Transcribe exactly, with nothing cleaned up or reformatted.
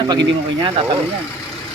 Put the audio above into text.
Pag hindi mo ganyan, tatalon yan.